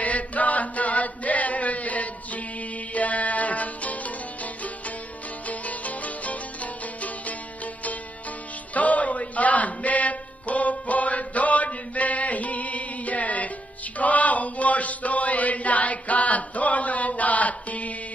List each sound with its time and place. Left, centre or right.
0.0 s chant: left
2.9 s music: left
5.5 s music: left
8.7 s music: left
13.9 s a sound: left